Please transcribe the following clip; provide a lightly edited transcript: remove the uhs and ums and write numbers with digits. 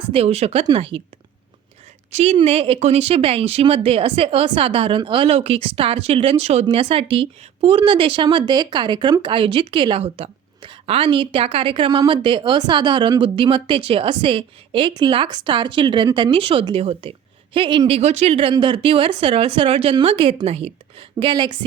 देऊ शकत नाहीत. चीनने 1982मध्ये असे असाधारण अलौकिक स्टार चिल्ड्रन शोधण्यासाठी पूर्ण देशामध्ये एक कार्यक्रम आयोजित केला होता आणि त्या कार्यक्रमामध्ये असाधारण बुद्धिमत्तेचे असे 1 लाख स्टार चिल्ड्रन त्यांनी शोधले होते. हे इंडिगो चिल्ड्रन धर्तीवर सरळ सरळ जन्म घेत नाहीत. गॅलेक्सी.